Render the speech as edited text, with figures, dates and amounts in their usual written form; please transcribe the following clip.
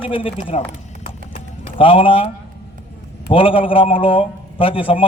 పేరు తెప్పించినాడు. కావున పోలకల్ గ్రామంలో ప్రతి సంవత్సరం.